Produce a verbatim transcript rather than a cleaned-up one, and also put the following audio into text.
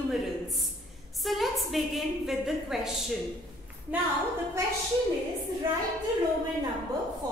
Numerals. So let's begin with the question. Now the question is, write the Roman number.